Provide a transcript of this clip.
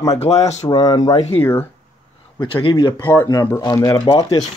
My Glasron right here, which I gave you the part number on that. I bought this